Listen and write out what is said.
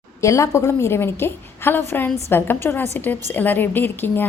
எல்லா புகழும் இறைவனுக்கே. Hello friends, welcome to Rasi tips. எல்லோரும் எப்படி இருக்கீங்க?